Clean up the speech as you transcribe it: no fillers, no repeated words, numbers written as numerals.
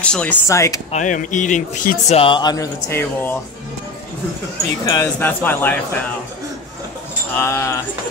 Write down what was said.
Actually, psych, I am eating pizza under the table because that's my life now.